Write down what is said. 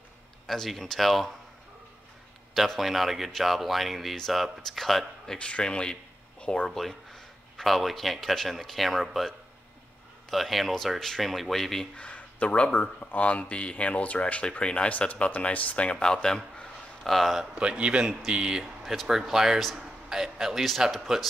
As you can tell, definitely not a good job lining these up. It's cut extremely horribly. Probably can't catch it in the camera, but the handles are extremely wavy. The rubber on the handles are actually pretty nice. That's about the nicest thing about them. But even the Pittsburgh pliers, I at least have to put